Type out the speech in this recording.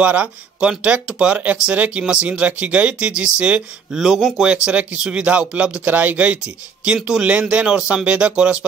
द्वारा कॉन्ट्रैक्ट पर एक्सरे की मशीन रखी गई थी, जिससे लोगों को एक्सरे की सुविधा उपलब्ध कराई गई थी, किंतु लेन देन और संवेदक और।